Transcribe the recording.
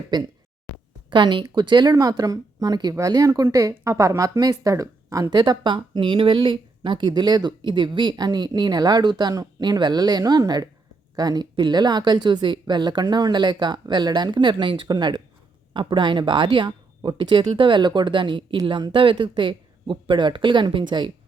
చెప్పింది. కానీ కుచేలుడు మాత్రం మనకి ఇవ్వాలి అనుకుంటే ఆ పరమాత్మే ఇస్తాడు, అంతే తప్ప నేను వెళ్ళి నాకు ఇది లేదు ఇది ఇవ్వి అని నేను ఎలా అడుగుతాను, నేను వెళ్ళలేను అన్నాడు. కానీ పిల్లల ఆకలి చూసి వెళ్ళకుండా ఉండలేక వెళ్ళడానికి నిర్ణయించుకున్నాడు. అప్పుడు ఆయన భార్య ఒట్టి చేతులతో వెళ్ళకూడదని ఇల్లంతా వెతికితే గుప్పెడు అటుకులు కనిపించాయి.